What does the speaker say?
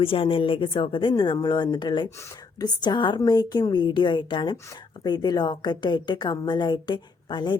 ചാനലിലേക്ക് സ്വാഗതം. ഇന്ന് നമ്മൾ വന്നിട്ടുള്ളത് ഒരു star making video ആയിട്ടാണ്. അപ്പോൾ ഇത് ലോക്കറ്റായിട്ട് കമ്മലായിട്ട് പല